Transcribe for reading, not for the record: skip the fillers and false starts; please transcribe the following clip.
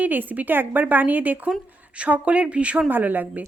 এই রেসিপিটা একবার বানিয়ে দেখুন, সকলের ভীষণ ভালো লাগবে।